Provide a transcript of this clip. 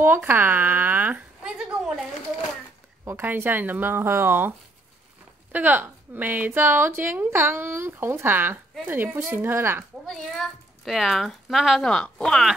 波卡。那这个我能喝吗？我看一下你能不能喝哦。这个美招健康红茶，这你不行喝啦。我不行喝。对啊，那还有什么？哇！